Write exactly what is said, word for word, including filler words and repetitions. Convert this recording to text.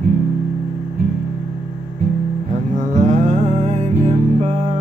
And the line.